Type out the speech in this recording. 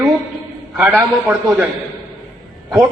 ખાડામાં પડતો જાય.